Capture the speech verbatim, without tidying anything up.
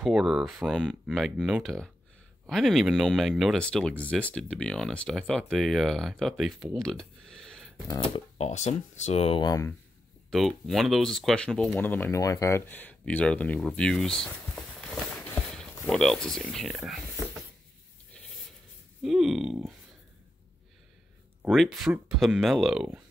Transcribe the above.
Porter from Magnota. I didn't even know Magnota still existed, to be honest. I thought they, uh, I thought they folded. Uh, but awesome. So, um, though one of those is questionable. One of them I know I've had. These are the new reviews. What else is in here? Ooh. Grapefruit Pomelo.